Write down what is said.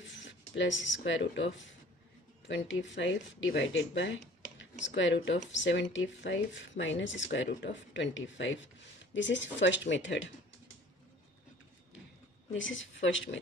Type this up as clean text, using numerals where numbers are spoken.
Plus square root of 25 divided by square root of 75 minus square root of 25. This is first method. This is first method.